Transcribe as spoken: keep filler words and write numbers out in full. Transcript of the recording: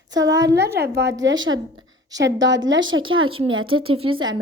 Salarilər, Rəvvadilər, Şəddadilər, Şəki hakimiyyəti, Tiflis əmirliyi.